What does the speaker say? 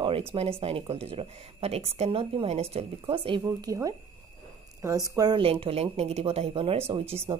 Or x minus 9 equal to 0, but x cannot be minus 12 because এইবোৰ কি হয়? স্কোৱাৰৰ length হয়, লেংথ নেগেটিভত আহিব নোৱাৰে, so which is not.